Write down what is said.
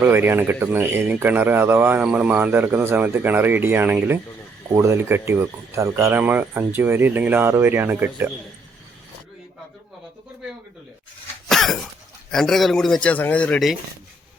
വരിയാണ് കിട്ടുന്നത്. ഇനി കിണർ അഥവാ നമ്മൾ മാന്തിറക്കുന്ന സമയത്ത് കിണർ ഇടിയാണെങ്കിൽ കൂടുതൽ കെട്ടി വെക്കും. തൽക്കാലം നമ്മൾ 5 വരി ഇല്ലെങ്കിൽ 6 വരിയാണ് കെട്ടുക. 2.5 കൊല്ലം കൂടി വെച്ചാൽ സംഗതി റെഡി.